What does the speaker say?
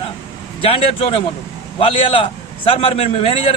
John Deere showroom వాళ్ళు ఇలా sir మరి మీరు మీ మేనేజర్.